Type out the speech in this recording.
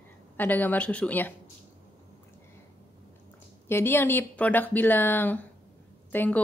Ada gambar susunya. Jadi yang di produk bilang Tango.